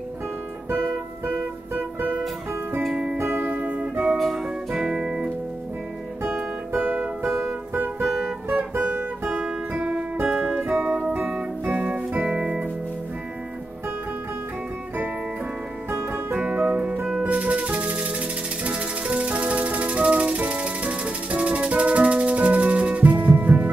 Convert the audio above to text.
(no speech)